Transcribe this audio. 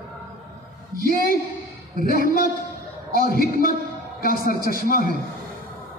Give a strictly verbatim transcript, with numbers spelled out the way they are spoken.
ये रहमत और हिकमत का सरचश्मा है।